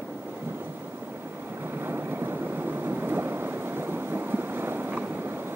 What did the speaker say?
(no speech)